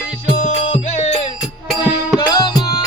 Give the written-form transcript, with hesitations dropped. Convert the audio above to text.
शोभे.